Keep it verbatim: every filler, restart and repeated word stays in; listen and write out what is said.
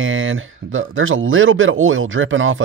And the, there's a little bit of oil dripping off.